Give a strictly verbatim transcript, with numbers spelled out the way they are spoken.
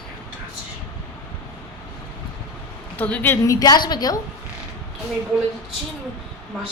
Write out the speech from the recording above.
তোকে কি নিতে আসবে কেউ? আমি বলে দিচ্ছি।